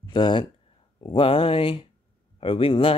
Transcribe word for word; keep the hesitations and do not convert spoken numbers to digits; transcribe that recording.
But why are we lying?